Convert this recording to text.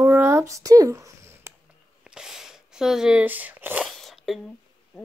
Power-ups too. So there's.